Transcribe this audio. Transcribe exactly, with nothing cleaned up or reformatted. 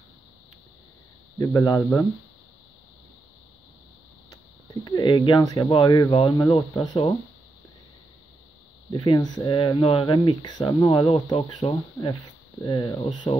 Dubbelalbum. Tycker det är ganska bra urval med låtar så. Det finns eh, några remixar, några låtar också efter, eh, och så.